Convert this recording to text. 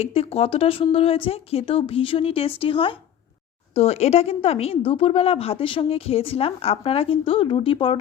দেখতে কতটা সুন্দর হয়েছে, খেতেও ভীষণই টেস্টি হয়। তো এটা কিন্তু আমি দুপুরবেলা ভাতের সঙ্গে খেয়েছিলাম, আপনারা কিন্তু রুটি পরোটা।